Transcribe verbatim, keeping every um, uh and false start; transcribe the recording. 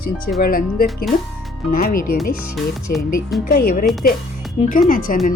వాళ్ళందరికీ నా వీడియోని షేర్ చేయండి. ఇంకా ఎవరైతే ఇంకా నా ఛానల్.